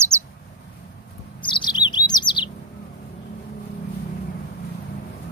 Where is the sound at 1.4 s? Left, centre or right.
Centre.